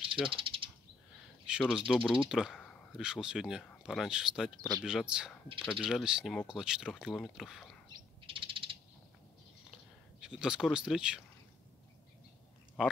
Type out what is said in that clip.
Все. Еще раз доброе утро. Решил сегодня пораньше встать, пробежаться. Пробежались с ним около 4 километров. До скорой встречи.